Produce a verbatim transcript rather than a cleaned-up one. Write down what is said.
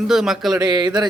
இந்து மக்களிடையே இதர.